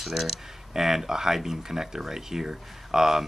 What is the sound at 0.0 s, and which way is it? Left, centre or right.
Speech, centre.